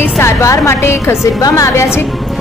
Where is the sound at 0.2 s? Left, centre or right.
Left.